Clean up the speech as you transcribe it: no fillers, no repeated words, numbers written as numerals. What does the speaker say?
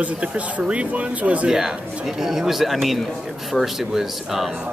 Was it the Christopher Reeve ones? Was it? Yeah, he was. I mean, first it was.